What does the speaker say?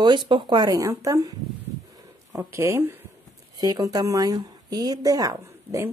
2 por 40, ok? Fica um tamanho ideal, bem.